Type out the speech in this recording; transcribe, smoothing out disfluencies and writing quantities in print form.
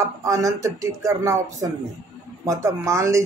आप अनंत टिक करना ऑप्शन में, मतलब मान लीजिए।